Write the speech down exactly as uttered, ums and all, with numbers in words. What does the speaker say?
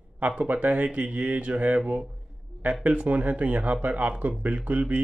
आपको पता है कि ये जो है वो एप्पल फ़ोन है, तो यहाँ पर आपको बिल्कुल भी।